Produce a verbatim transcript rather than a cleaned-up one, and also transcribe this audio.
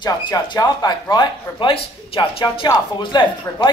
Cha cha cha, back right, replace, cha cha cha, forwards left, replace.